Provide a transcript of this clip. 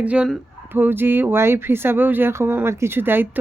একজন ফৌজি ওয়াইফ হিসাবেও যেরকম আমার কিছু দায়িত্ব।